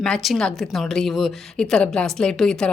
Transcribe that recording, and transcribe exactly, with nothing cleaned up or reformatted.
Matching ಆಗ್ತೈತೆ ನೋಡ್ರಿ ಇವು ಈ ಥರ ಬ್ರಾಸ್ಲೆಟು ಈ ಥರ.